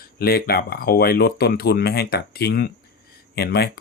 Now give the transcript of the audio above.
เลขดับเอาไว้ลดต้นทุนไม่ให้ตัดทิ้ง เห็นไหม